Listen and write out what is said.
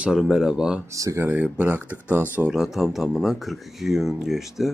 Dostlarım merhaba. Sigarayı bıraktıktan sonra tam tamına 42 gün geçti.